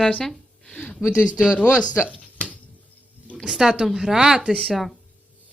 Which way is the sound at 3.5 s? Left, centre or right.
Centre.